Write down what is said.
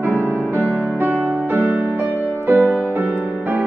(no speech)